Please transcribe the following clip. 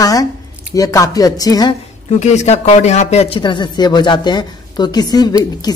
है, ये काफ़ी अच्छी है क्योंकि इसका कॉर्ड यहाँ पे अच्छी तरह से सेव हो जाते हैं। तो किसी